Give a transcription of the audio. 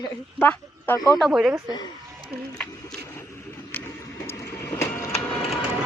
বাহ, তোর কৌটা ভরে গেছে।